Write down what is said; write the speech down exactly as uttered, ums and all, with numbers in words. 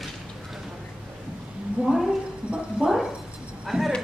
Why? What? What? I had a